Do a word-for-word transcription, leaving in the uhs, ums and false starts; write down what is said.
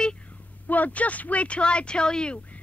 Well, just wait till I tell you.